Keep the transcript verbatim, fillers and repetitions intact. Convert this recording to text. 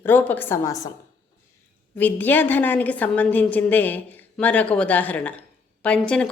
రూపక సమాసం. విద్యాధనానికి సంబంధించిందే మరొక ఉదాహరణ. పంచెను.